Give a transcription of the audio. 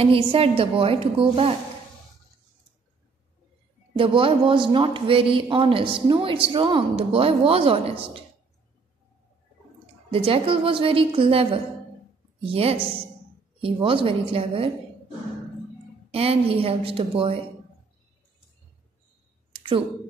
And he said the boy to go back. The boy was not very honest. No, it's wrong. The boy was honest. The jackal was very clever. Yes, he was very clever and he helped the boy. True.